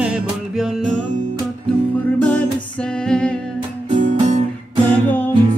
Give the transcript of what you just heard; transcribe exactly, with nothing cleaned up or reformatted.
Me volvió loco tu forma de ser. Tu egoísmo.